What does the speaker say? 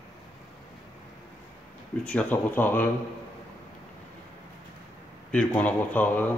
3 yataq otağı, bir qonaq otağı.